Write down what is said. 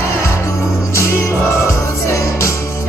De você.